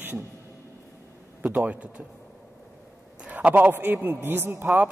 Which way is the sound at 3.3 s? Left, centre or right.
Right.